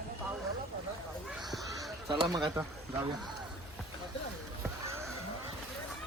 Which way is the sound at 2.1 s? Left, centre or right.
Centre.